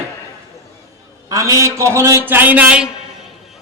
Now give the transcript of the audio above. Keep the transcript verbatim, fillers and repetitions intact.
আমি কখনোই চাই নাই।